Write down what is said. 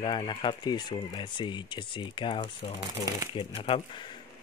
ได้นะครับที่ 0847492667 นะครับ